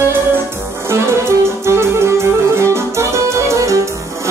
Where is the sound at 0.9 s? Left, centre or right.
Right.